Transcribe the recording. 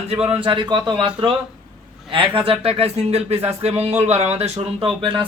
কাঞ্জিভরম শাড়ি কত? মাত্র 1000 টাকায় সিঙ্গেল পিস। আজকে মঙ্গলবার আমাদের শোরুমটা ওপেন আছে।